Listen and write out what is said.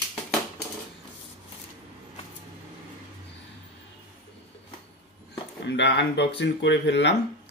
আমরা আনবক্সিং করে ফেললাম।